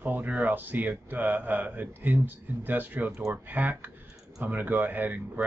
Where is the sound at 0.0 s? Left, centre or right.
Right.